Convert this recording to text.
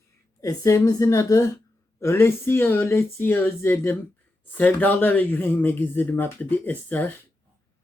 Eserimizin adı Ölesiye Ölesiye Özledim, Sevdaları Yüreğime Gizledim adlı bir eser.